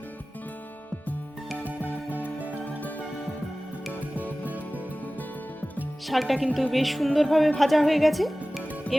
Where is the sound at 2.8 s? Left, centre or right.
Left.